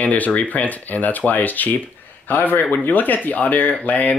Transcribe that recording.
And there's a reprint, and that's why it's cheap. However, when you look at the other land